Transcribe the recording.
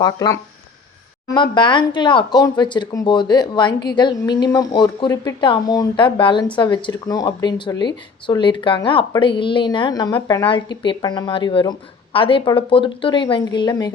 பார்க்கலாம். நம்ம பேங்க்கில் அக்கௌண்ட் வச்சுருக்கும் போது வங்கிகள் மினிமம் ஒரு குறிப்பிட்ட அமௌண்ட்டை பேலன்ஸாக வச்சுருக்கணும் அப்படின்னு சொல்லியிருக்காங்க. அப்படி இல்லைன்னா நம்ம பெனால்ட்டி பே பண்ண மாதிரி வரும். அதே போல் பொதுத்துறை வங்கியில் மிக.